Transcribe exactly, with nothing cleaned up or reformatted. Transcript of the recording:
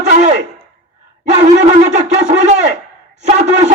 आहे. या विनयभंगाच्या केसमध्ये सात वर्ष.